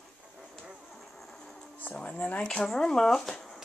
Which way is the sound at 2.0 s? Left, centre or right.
Left.